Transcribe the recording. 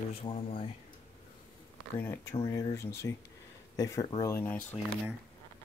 Here's one of my Greynite Terminators, and see, they fit really nicely in there.